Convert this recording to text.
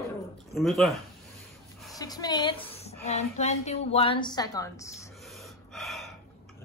Minuto na. 6 minutes and 21 seconds.